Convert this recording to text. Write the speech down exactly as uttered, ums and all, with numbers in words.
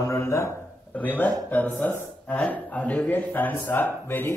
On the river terraces and alluvial fans are very.